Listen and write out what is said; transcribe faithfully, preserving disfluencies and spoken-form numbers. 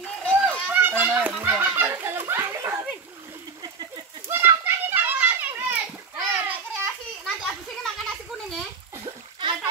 Eh, rekreasi. Nanti habis ini makan nasi kuning ya.